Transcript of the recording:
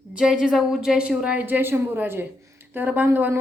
जय जिजाऊ, जय शिवराय, जय शंभूराजे. तर बांधवांनो.